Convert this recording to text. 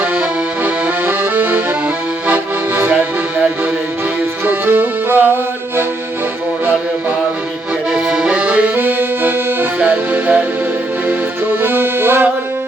Güzel günler göreceğiz çocuklar. Motorları maviliklere süreceğiz. Güzel günler göreceğiz çocuklar.